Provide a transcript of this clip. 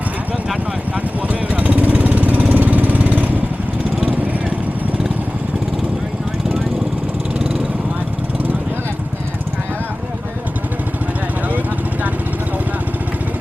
ติดเครื่องดันหน่อยดันหัวไปหน่อย ไม่ใช่เดี๋ยวทำดันก็ลงแล้ว